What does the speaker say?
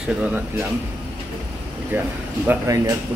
রওনা দিলাম। এটা বাহরাইন এয়ারপোর্ট।